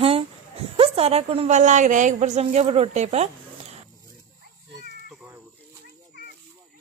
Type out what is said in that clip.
सारा कुणबा लाग रहा है एक बरसम के भरोटे पे।